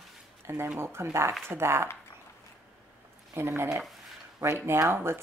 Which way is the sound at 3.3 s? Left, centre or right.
Right.